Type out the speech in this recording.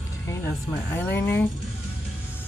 Okay, that's my eyeliner.